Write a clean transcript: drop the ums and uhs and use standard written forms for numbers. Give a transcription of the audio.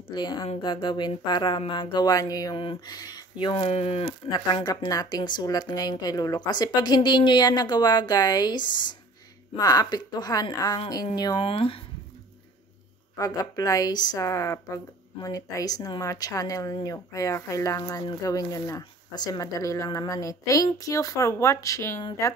Ang gagawin para magawa nyo yung natanggap nating sulat ngayon kay Lolo. Kasi pag hindi nyo yan nagawa, guys, maapektuhan ang inyong pag-apply sa pag-monetize ng mga channel nyo. Kaya kailangan gawin nyo na. Kasi madali lang naman eh. Thank you for watching. That